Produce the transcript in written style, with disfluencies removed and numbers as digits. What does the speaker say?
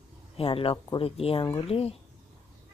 Hair lock করে দিয়ে আঙ্গুলে।